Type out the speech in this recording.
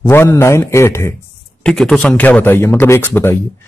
198 है, ठीक है। तो संख्या बताइए, मतलब x बताइए।